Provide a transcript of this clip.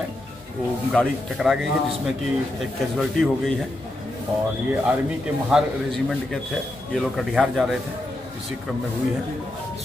वो गाड़ी टकरा गई है जिसमें कि एक कैजुअलिटी हो गई है और ये आर्मी के महार रेजिमेंट के थे, ये लोग कटिहार जा रहे थे, इसी क्रम में हुई है।